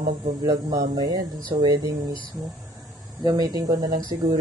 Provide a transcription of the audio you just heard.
Magpa-vlog mamaya dun sa wedding mismo. Gamitin ko na lang siguro.